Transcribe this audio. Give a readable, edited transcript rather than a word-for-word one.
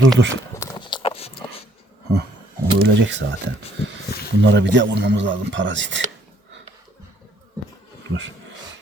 Dur dur. O ölecek zaten. Bunlara bir de vurmamız lazım, parazit. Dur.